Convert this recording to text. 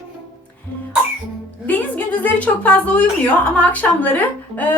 Deniz gündüzleri çok fazla uyumuyor ama akşamları